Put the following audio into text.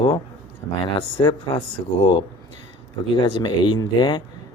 마이너스 플러스고 여기가 지금 A인데.